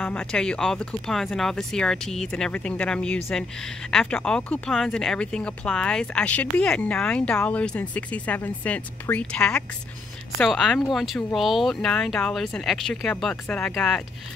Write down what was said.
I tell you all the coupons and all the CRTs and everything that I'm using. After all coupons and everything applies, I should be at $9.67 pre-tax. So I'm going to roll $9 in ExtraCare bucks that I got.